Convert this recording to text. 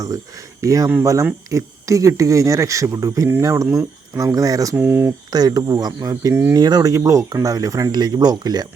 ഈ അമ്പലം എത്തി കിട്ടിക്കഴിഞ്ഞാൽ രക്ഷപ്പെട്ടു. പിന്നെ അവിടുന്ന് നമുക്ക് നേരെ സ്മൂത്തായിട്ട് പോകാം. പിന്നീട് അവിടേക്ക് ബ്ലോക്ക് ഉണ്ടാവില്ല, ഫ്രണ്ടിലേക്ക് ബ്ലോക്കില്ല.